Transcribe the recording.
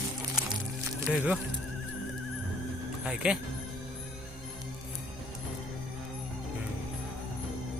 कुठे आहे तो? आहे काय?